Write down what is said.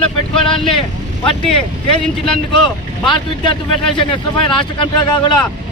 పెట్టుకోవడాన్ని బట్టి ఛేదించినందుకు భారత విద్యార్థి ఫెడరేషన్ ఎస్ఎఫ్ఐ రాష్ట్ర కమిటీగా కూడా.